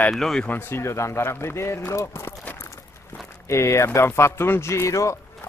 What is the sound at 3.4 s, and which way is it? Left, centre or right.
Speech, left.